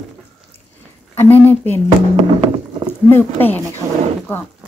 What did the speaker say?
ဢၼ်ၼႆႉၼႆႉပဵၼ်ၼိူဝ်ႉပႄႉၼႆၶႃႈ ဝႃႈၵေႃႈ